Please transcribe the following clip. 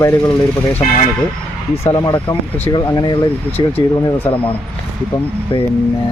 വയലുകളുള്ള ഒരു പ്രദേശമാണിത്. ഈ സ്ഥലമടക്കം കൃഷികൾ, അങ്ങനെയുള്ള കൃഷികൾ ചെയ്തു വന്നിരുന്ന സ്ഥലമാണ്. ഇപ്പം പിന്നെ.